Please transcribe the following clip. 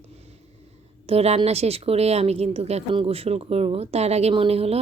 তো রান্না শেষ করে আমি কিন্তু এখন গোসল করব। তার আগে মনে হলো